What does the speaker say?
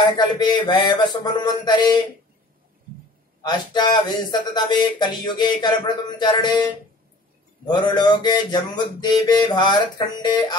कल्पे वैवस्वमन्वन्तरे अष्टाविंशतितमे कलियुगे कल्पप्रथम चरणे भूर्लोके जम्बुद्वीपे भारतखंडे।